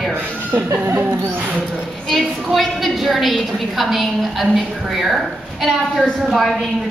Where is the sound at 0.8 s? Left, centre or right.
Right.